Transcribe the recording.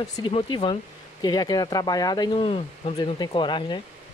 Se desmotivando, porque vê aquela trabalhada e não, vamos dizer, não tem coragem, né?